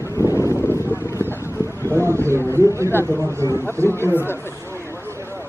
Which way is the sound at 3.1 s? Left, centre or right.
Right.